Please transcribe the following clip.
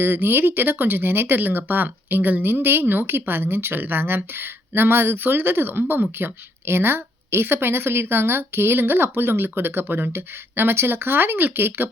நேரிட்டதை கொஞ்சம் நினைத்தருளுங்கப்பா, எங்கள் நிந்தையை நோக்கி பாருங்கன்னு சொல்றாங்க. நம்ம அது சொல்றது ரொம்ப முக்கியம். ஏன்னா ஏசப்பா என்ன சொல்லியிருக்காங்க? கேளுங்கள் அப்பொழுது உங்களுக்கு கொடுக்கப்படும்ட்டு. நம்ம சில காரியங்கள் கேட்க.